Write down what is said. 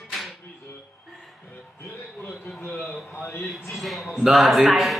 Da,